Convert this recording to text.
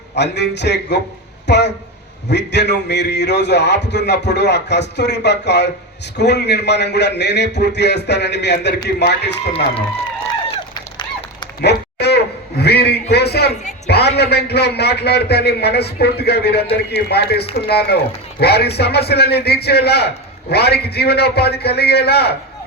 అందించే గొప్ప విద్యను మీరు ఈరోజు ఆపుతున్నప్పుడు ఆ కస్తూరిబా స్కూల్ నిర్మాణం కూడా నేనే పూర్తి చేస్తానని మీ అందరికీ మాటిస్తున్నాను. వీరి కోసం పార్లమెంట్ లో మాట్లాడతాని మనస్ఫూర్తిగా వీరందరికీ మాటిస్తున్నాను. వారి సమస్యలని తీర్చేలా, వారికి జీవనోపాధి కలిగేలా.